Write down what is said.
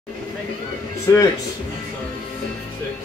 6. I'm sorry. 6.